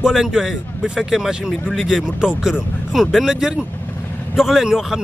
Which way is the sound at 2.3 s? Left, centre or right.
Centre.